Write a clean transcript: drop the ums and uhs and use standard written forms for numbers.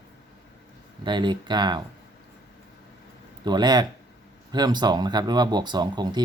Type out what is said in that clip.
ได้เลข 9 ตัวแรกเพิ่ม 2 นะครับหรือว่าบวก 2 คงที่